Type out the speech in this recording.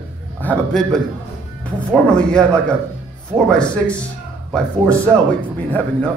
I have a bit, but formerly he had like a 4x6 by 4 cell waiting for me in heaven, you know?